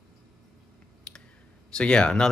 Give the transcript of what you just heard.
So yeah, another